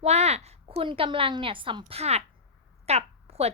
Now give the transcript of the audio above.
ว่าคุณกำลังเนี่ยสัมผัส กับหัว